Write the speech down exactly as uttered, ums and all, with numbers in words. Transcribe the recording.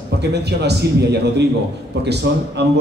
¿Por qué menciono a Silvia y a Rodrigo? Porque son ambos.